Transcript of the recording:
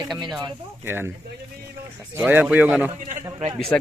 Kami noon. Yan. So ayan po yung ano, Siyempre. Bisag.